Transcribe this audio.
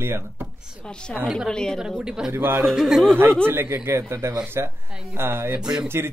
വർഷ അടിപൊളിയായിരുന്നു. ഒരുപാട് ഹൈറ്റ്സിലേക്കൊക്കെ എത്തട്ടെ വർഷ. എപ്പോഴും ചിരി.